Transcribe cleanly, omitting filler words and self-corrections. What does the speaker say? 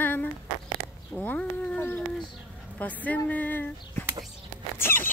Ua, po si me.